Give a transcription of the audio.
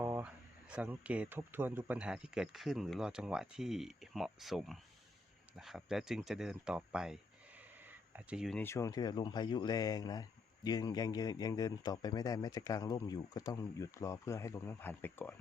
สังเกตทบทวนดูปัญหาที่เกิดขึ้น หรือรอจังหวะที่เหมาะสม นะครับ แล้วจึงจะเดินต่อไป อาจจะอยู่ในช่วงที่แบบลมพายุแรงนะยังเดินต่อไปไม่ได้แม้จะกางร่มอยู่ก็ต้องหยุดรอเพื่อให้ลมนั้นผ่านไปก่อน